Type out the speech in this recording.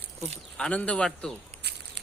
खूप आनंद वाटतो.